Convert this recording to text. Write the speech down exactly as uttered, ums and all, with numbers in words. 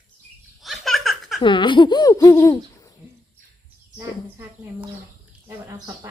หา ล้างคักในมือนะแล้วบัดเอาเข้าปาก